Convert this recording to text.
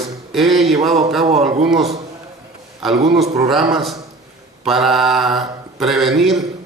He llevado a cabo algunos programas para prevenir.